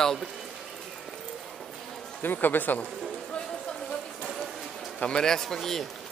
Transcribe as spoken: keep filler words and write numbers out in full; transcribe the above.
Aldık. Değil mi Kabes Hanım? Kamerayı açmak iyi.